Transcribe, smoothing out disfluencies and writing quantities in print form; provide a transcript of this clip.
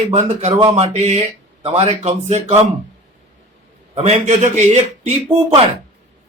બંધ કરવા માટે તમારે કમસે કમ, તમે એમ કહો છો કે એક ટીપું પણ.